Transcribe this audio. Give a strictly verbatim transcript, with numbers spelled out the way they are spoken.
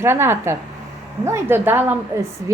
Granata. No i dodałam.